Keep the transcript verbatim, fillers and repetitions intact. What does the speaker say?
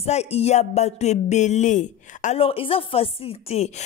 Ya bato ebele, alors eza facile te.